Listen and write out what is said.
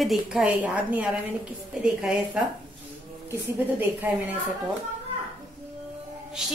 देखा है, याद नहीं आ रहा मैंने किस पे देखा है ऐसा, किसी पे तो देखा है मैंने ऐसा टॉप।